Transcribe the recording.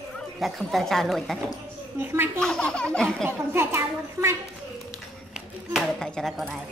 តែកុំព្យូទ័រចោលលួចទៅ វាខ្មាស់គេកុំព្យូទ័រចោលលួចខ្មាស់ ហើយទៅចរិតកូនឯង។